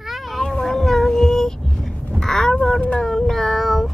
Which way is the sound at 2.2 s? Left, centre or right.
Centre.